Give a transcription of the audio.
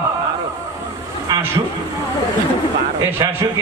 आँसु। ए सासु।